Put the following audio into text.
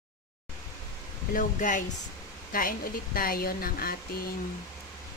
Hello guys, kain ulit tayo ng ating